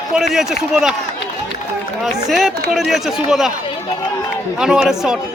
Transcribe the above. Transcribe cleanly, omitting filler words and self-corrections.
করে দিয়েছে শুভদা, সেভ করে দিয়েছে শুভদা আনোয়ারের শট।